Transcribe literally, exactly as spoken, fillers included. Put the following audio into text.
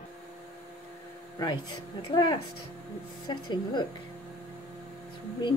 Right, at last, it's setting, look. It's really